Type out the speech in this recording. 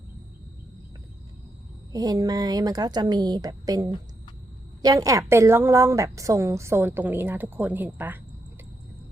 เห็นไหมมันก็จะมีแบบเป็น ยังแอบเป็นร่องๆแบบทรงโซนตรงนี้นะทุกคนเห็นปะ